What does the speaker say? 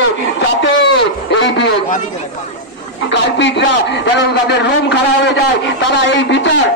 যাতে এই কালপিটরা যেন তাদের রুম খারাপ হয়ে যায়, তারা এই বিচার।